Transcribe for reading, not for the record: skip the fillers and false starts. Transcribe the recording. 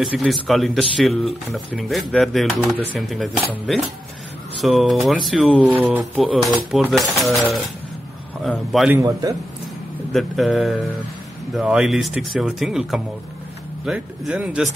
Basically, it's called industrial kind of cleaning, right? There they will do the same thing like this only. So once you pour the boiling water, that the oily sticks, everything will come out, right? Then just